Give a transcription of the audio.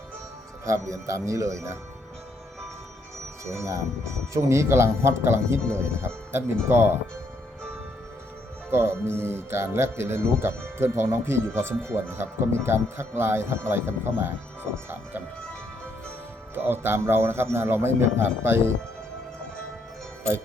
สภาพเหรียญตามนี้เลยนะ สวยงาม ช่วงนี้กำลังฮอตกำลังฮิตเลยนะครับแอดมินก็มีการแลกเปลี่ยนเรียนรู้กับเพื่อนพ้องน้องพี่อยู่พอสมควรนะครับ ก็มีการทักไลน์ทักอะไรกันเข้ามาสอบถามกัน ก็เอาตามเรานะครับนะเราไม่มีอาจไป